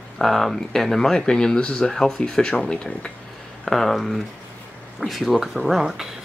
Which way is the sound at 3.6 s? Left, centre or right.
Centre.